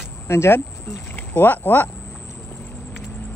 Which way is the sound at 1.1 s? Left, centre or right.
Left.